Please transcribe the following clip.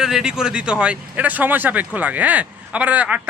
Ready করে দিতে হয়, এটা সময় সাপেক্ষ লাগে। হ্যাঁ, আবার 8টা।